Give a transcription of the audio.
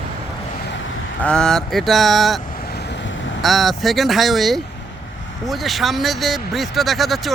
আর এটা second highway. ওই যে সামনে যে ব্রিজটা দেখা যাচ্ছে।